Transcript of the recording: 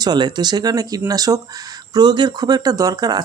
চলে। তো সেখানে কীটনাশক প্রয়োগের খুব একটা দরকার।